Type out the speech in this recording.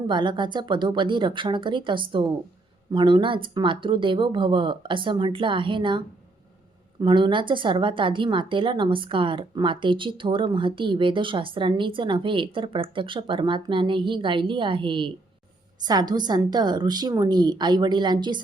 बालकाचं पदोपदी रक्षण करीत असतो. म्हणूनच मातृदेवो भव असं म्हटलं आहे ना? म्हणूनच सर्वात आधी मातेला नमस्कार. मातेची थोर महती वेदशास्त्रांनीच नव्हे तर प्रत्यक्ष परमात्म्यानेही गायली आहे. साधू संत, ऋषीमुनी आईवडिलांची.